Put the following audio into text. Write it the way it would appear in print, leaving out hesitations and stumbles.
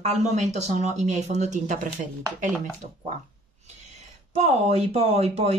Al momento sono i miei fondotinta preferiti e li metto qua. Poi, poi, poi,